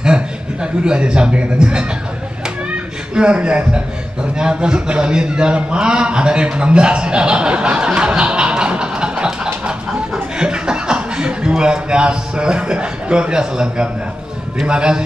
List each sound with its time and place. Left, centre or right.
0.0 s speech: right
3.2 s a man's voice: right
9.7 s chuckle: right
14.7 s a man's voice: right